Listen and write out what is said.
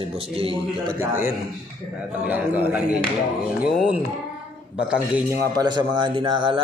Si Boss J, kapatid. Ayan. Batanggenyo. Yun, yun. Batanggenyo nga pala sa mga hindi nakakala.